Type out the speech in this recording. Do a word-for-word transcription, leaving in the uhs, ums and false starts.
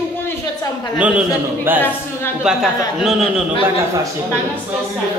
Ou konnen jwèt sa m pa Non, non, non, non, baz. Ou pa ka fa- non, non, non, non, pa ka fache. Pa nan strès sa.